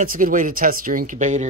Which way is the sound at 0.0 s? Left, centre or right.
Right.